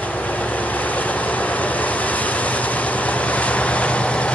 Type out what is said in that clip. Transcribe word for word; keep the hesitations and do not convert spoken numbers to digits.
(no speech)